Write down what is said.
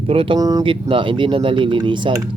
Pero itong gitna, hindi na nalilinisan.